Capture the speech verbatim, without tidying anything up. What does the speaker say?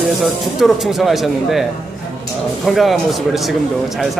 위해서 죽도록 충성하셨는데 어, 건강한 모습으로 지금도 잘.